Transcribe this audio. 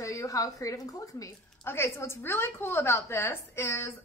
Show you how creative and cool it can be. Okay, so what's really cool about this is